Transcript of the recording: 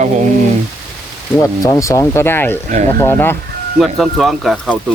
ผม งวด22ก็ได้นะพอเนาะ งวด22ก็เข้าต